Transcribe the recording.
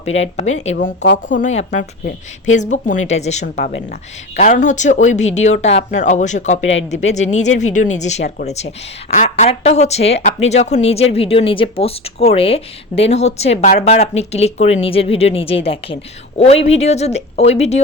Copyright পাবেন এবং কখনোই আপনার ফেসবুক মনিটাইজেশন পাবেন না। কারণ হচ্ছে ওই ভিডিওটা আপনার অবশ্যই কপিরাইট দিবে যে নিজের ভিডিও নিজে শেয়ার করেছে। আর আরেকটা হচ্ছে আপনি যখন নিজের ভিডিও নিজে পোস্ট করে দেন হচ্ছে বারবার আপনি ক্লিক করে নিজের ভিডিও নিজেই দেখেন, ওই ভিডিও।